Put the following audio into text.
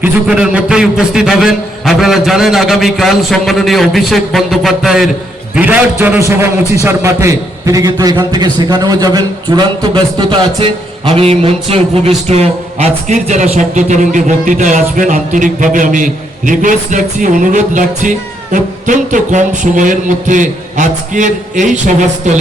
কিছুক্ষণের মধ্যেই উপস্থিত হবেন। আপনারা জানেন আগামীকাল সম্মাননীয় অভিষেক বন্দ্যোপাধ্যায়ের বিরাট জনসভা মুচিসার মাঠে, তিনি কিন্তু এখান থেকে সেখানেও যাবেন। চূড়ান্ত ব্যস্ততা আছে। আমি মঞ্চে উপবিষ্ট আজকের যারা শব্দ তরঙ্গে বক্তৃতায় আসবেন, আন্তরিকভাবে আমি রিকোয়েস্ট রাখছি, অনুরোধ রাখছি, অত্যন্ত কম সময়ের মধ্যে আজকের এই সভাস্থলে।